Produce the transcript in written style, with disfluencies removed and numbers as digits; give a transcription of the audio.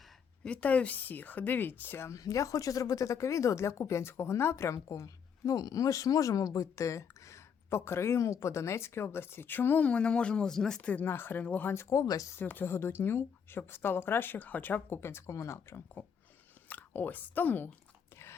Вітаю всіх! Дивіться, я хочу зробити таке відео для Куп'янського напрямку. Ну, ми ж можемо бити по Криму, по Донецькій області. Чому ми не можемо знести нахрен Луганську область, всю цю гидотню, щоб стало краще хоча б в Куп'янському напрямку? Ось, тому.